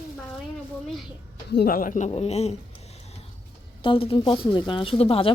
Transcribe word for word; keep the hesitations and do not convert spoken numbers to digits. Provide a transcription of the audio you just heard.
ভালো লাগে না, বমি। ভালো লাগে না, বমি। হ্যাঁ, তাহলে তো তুমি পছন্দই করো না, শুধু ভাজা।